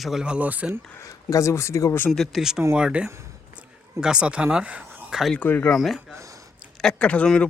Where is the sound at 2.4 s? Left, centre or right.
Centre.